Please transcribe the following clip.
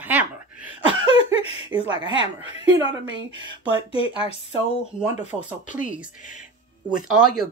Hammer. It's like a hammer, you know what I mean? But they are so wonderful. So please, with all your